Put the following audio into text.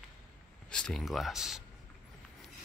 Stained glass.